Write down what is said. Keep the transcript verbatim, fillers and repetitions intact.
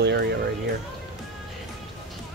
Area right here.